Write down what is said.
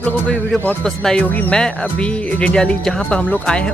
लोगों को ये वीडियो बहुत पसंद आई होगी। मैं अभी डिंडियाली जहाँ पर हम लोग आए हैं।